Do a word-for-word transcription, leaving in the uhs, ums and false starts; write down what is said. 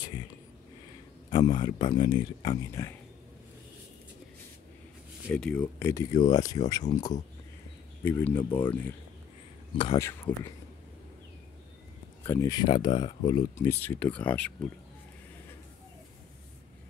আমার বাগানের আঙিনায়। এদিকেও এদিকেও আছে অসংখ্য বিভিন্ন বর্ণের ঘাস ফুল। এখানে সাদা হলুদ মিশ্রিত ঘাস ফুল।